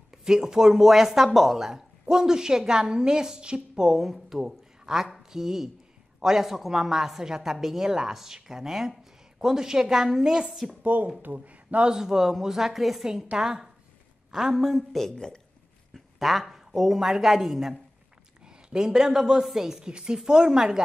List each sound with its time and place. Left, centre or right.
0.1 s a woman's voice: centre
10.8 s speech: right
11.8 s speech: centre
14.8 s a woman's voice: centre
15.1 s speech: centre
15.9 s a woman's voice: centre
18.4 s a woman's voice: right